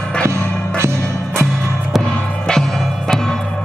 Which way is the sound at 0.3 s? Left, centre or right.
Right.